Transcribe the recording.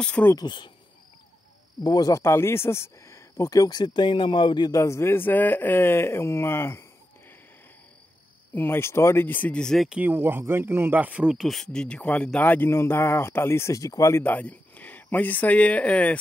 Frutos, boas hortaliças, porque o que se tem na maioria das vezes é uma história de se dizer que o orgânico não dá frutos de qualidade, não dá hortaliças de qualidade. Mas isso aí é